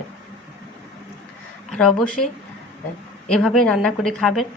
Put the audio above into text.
আর অবশ্যই এভাবেই রান্না করে খাবেন।